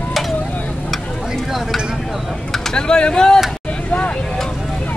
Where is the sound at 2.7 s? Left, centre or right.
Left.